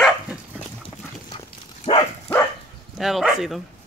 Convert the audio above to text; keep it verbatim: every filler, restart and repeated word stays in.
I don't see them.